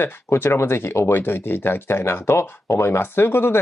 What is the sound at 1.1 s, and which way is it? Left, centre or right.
Speech, left.